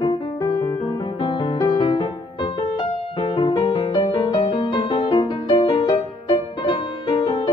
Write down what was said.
(no speech)